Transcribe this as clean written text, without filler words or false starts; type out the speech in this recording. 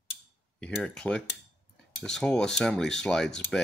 You hear it click? This whole assembly slides back.